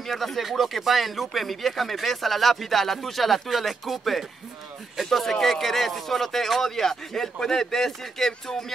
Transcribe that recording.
Mierda seguro que va en lupe. Mi vieja me besa la lápida, la tuya la escupe. Entonces, ¿qué querés si solo te odia? Él puede decir que su mierda.